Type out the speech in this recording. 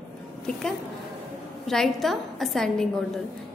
ठीक है, write the ascending order.